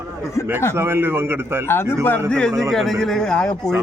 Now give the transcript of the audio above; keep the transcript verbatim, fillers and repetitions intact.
മെക്സവനിൽ പങ്കെടുത്താൽ അത് പറഞ്ഞു കഴിഞ്ഞിട്ടാണെങ്കിൽ ആകെ പോയി.